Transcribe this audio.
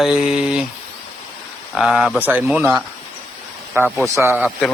Ay basahin muna. Tapos after.